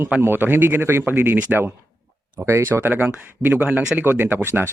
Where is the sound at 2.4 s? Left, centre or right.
Right.